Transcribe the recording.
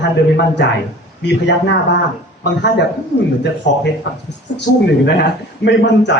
ท่านเดินไม่มั่นใจ มีพยักหน้าบ้าง บางท่านแบบเหมือนจะคอเคล็ดสักช่วงหนึ่งนะฮะไม่มั่นใจ